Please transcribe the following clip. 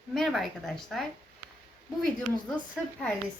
Merhaba arkadaşlar. Bu videomuzda sırt perdesi.